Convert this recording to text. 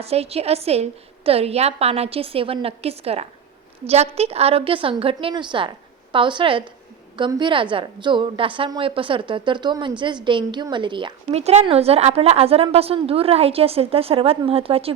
वाचायचे असेल तर या पानाचे सेवन नक्कीच करा. जागतिक आरोग्य संघटनेनुसार पावसाळ्यात गंभीर आजार जो डासांमुळे पसरतो तर तो म्हणजेच डेंग्यू, मलेरिया. मित्रांनो, जर आपल्याला आजारांपासून दूर राहायचे असेल तर सर्वात महत्त्वाची.